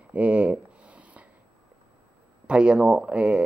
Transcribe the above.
タイヤの、